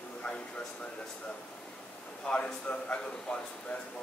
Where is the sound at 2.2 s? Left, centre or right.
Left.